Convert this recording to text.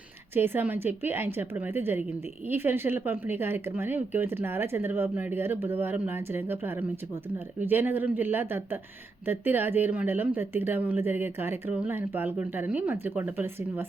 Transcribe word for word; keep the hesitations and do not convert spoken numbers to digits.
చేశామని చెప్పి ఆయన చెప్పడం అయితే జరిగింది. ఈ పెన్షన్ల పంపిణీ కార్యక్రమాన్ని ముఖ్యమంత్రి నారా చంద్రబాబు నాయుడు గారు బుధవారం లాంఛనంగా ప్రారంభించబోతున్నారు. విజయనగరం జిల్లా దత్త దత్తిరాజేరు మండలం దత్తి గ్రామంలో జరిగే కార్యక్రమంలో ఆయన పాల్గొంటారని మంత్రి కొండపల్లి శ్రీనివాస్.